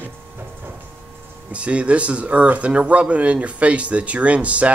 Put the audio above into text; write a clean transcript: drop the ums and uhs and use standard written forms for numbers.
You see, this is Earth, and they're rubbing it in your face that you're in Saturn.